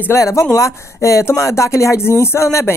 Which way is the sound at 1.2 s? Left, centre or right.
Left.